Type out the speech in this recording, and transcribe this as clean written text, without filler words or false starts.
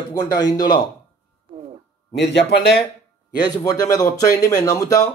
చెప్పుకుంటాం హిందువులం. మీరు చెప్పండి, యేసు ఫోటో మీద వచ్చేయండి, మేము నమ్ముతాం.